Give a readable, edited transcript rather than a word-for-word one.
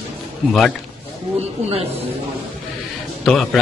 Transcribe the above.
Word? 19। তো আপনারা।